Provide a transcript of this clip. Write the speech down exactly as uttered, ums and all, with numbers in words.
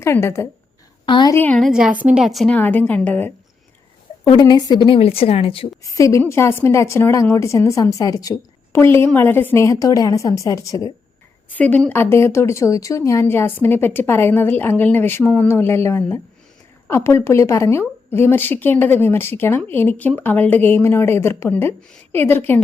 കണ്ടത്. ആര്യയാണ് ജാസ്മിന്റെ അച്ഛനെ ആദ്യം കണ്ടത്. ഉടനെ സിബിനെ വിളിച്ചു കാണിച്ചു. സിബിൻ ജാസ്മിന്റെ അച്ഛനോട് അങ്ങോട്ട് ചെന്ന് സംസാരിച്ചു. പുള്ളിയും വളരെ സ്നേഹത്തോടെയാണ് സംസാരിച്ചത്. സിബിൻ അദ്ദേഹത്തോട് ചോദിച്ചു, ഞാൻ ജാസ്മിനെ പറ്റി പറയുന്നതിൽ അങ്കിളിന് വിഷമമൊന്നുമില്ലല്ലോ എന്ന്. അപ്പോൾ പുള്ളി പറഞ്ഞു, വിമർശിക്കേണ്ടത് വിമർശിക്കണം, എനിക്കും അവളുടെ ഗെയിമിനോട് എതിർപ്പുണ്ട്, എതിർക്കേണ്ടത്.